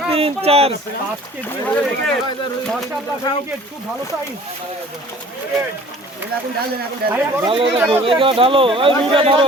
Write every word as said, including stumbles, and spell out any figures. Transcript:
তিন চার। পাঁচ কেজি হবে। মাশাআল্লাহ, ভেরি গুড, খুব ভালো সাইজ। ঢালো, এগুলো ঢালো, এই রুইটা ধরো।